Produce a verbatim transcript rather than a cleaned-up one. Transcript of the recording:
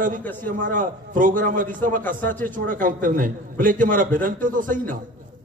भी कसी हमारा प्रोग्राम दिसा मा कसा चे छोड़ा काउंटर नहीं बोले कि हमारा बेदनते तो सही ना।